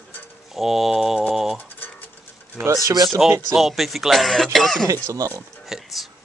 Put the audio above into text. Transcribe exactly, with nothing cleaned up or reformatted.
Or Should we have some hits in? or, Or Biffy Clyro. Should we have some hits on that one? Hits.